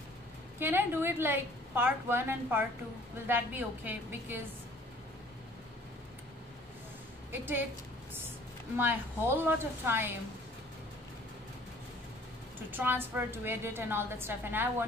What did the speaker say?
Can I do it like part 1 and part 2? Will that be okay? Because it takes my whole lot of time to transfer, to edit and all that stuff, and I want